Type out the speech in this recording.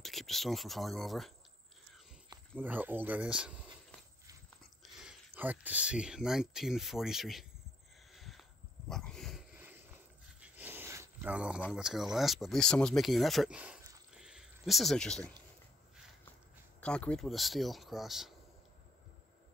To keep the stone from falling over. I wonder how old that is. Hard to see. 1943. Wow. I don't know how long that's going to last, but at least someone's making an effort. This is interesting. Concrete with a steel cross.